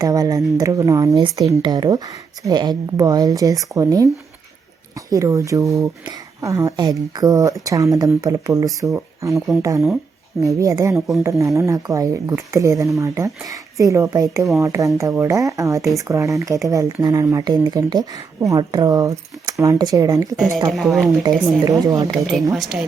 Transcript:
వాళ్ళందరూ non veg తింటారు. So egg boil చేసుకొని ఈరోజు ఎగ్ చామదుంపల పులుసు అనుకుంటాను, మేబీ అదే అనుకుంటున్నాను, నాకు గుర్తు లేదనమాట. సో ఈ లోపు అయితే వాటర్ అంతా కూడా తీసుకురావడానికి అయితే వెళ్తున్నాను అనమాట. ఎందుకంటే వాటర్ వంట చేయడానికి కొంచెం తక్కువగా ఉంటాయి ముందు రోజు వాటర్ అయితే.